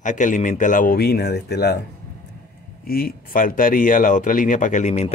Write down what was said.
a que alimente a la bobina de este lado. Y faltaría la otra línea para que alimente.